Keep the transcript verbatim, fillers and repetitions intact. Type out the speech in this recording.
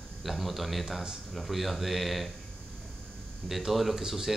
las motonetas, los ruidos de, de todo lo que sucede.